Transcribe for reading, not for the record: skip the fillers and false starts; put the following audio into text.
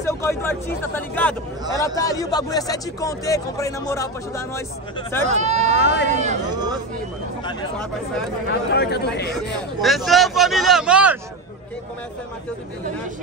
O corre do artista, tá ligado? Ela tá ali, o bagulho é 7 conto, hein? Comprei na moral pra ajudar nós, certo? Atenção, família, marcha! Quem começa é Matheus e Billy, né?